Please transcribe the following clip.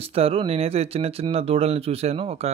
ఇస్తారు. నేనైతే చిన్న చిన్న దూడల్ని చూశాను. ఒక